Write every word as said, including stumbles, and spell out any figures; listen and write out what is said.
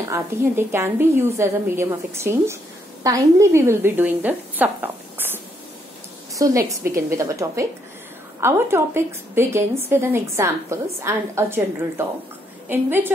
आती हैं, they can be used as a medium of exchange. Timely we will be doing the subtopics. So let's begin with our topic. Our topic begins with an examples and a general talk in which